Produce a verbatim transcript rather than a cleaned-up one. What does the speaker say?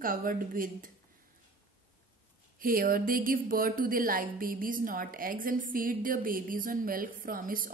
Covered with hair. They give birth to their live babies, not eggs, and feed their babies on milk from its.